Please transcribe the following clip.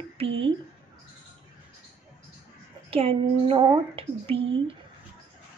Be.